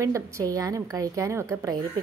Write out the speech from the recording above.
വീണ്ടും ചെയ്യാനും കഴിക്കാനും ഒക്കെ പ്രേരിപ്പിക്കും.